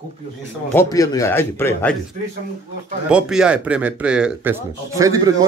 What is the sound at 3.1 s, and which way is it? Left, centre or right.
Speech, centre.